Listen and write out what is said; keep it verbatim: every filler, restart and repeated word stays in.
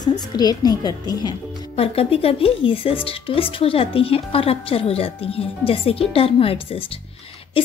Create नहीं करती हैं। पर कभी कभी ये सिस्ट ट्विस्ट हो जाती हैं और रप्चर हो जाती हैं, जैसे कि डर्मोइड सिस्ट। इस।